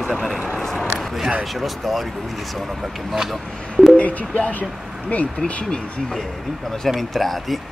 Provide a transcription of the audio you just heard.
Chiusa parentesi, c'è lo storico, quindi sono in qualche modo. E ci piace, mentre i cinesi ieri, quando siamo entrati,